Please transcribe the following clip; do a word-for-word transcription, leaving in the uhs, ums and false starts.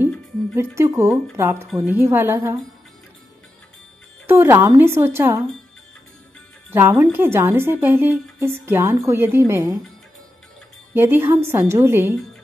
मृत्यु को प्राप्त होने ही वाला था। तो राम ने सोचा, रावण के जाने से पहले इस ज्ञान को यदि मैं यदि हम संजो लें।